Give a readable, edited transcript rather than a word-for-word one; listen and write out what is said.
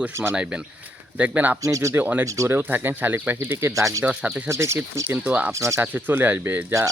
পোষ মানাইবেন। দেখবেন আপনি যদি অনেক দূরেও থাকেন, শালিক পাখিটিকে ডাক দেওয়ার সাথে সাথে কিন্তু আপনার কাছে চলে আসবে। যা।